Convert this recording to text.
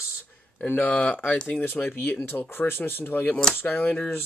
And I think this might be it until Christmas, until I get more Skylanders.